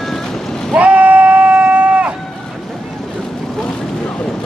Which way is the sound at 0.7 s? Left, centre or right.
Right.